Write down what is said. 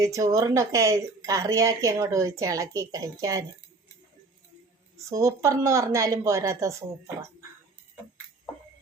ചോറിനൊക്കെ കറിയാക്കി അങ്ങോട്ട് ഒഴിച്ച് ഇളക്കി കഴിക്കാൻ സൂപ്പർ എന്ന് പറഞ്ഞാലും പോരാത്ത സൂപ്പറാണ്.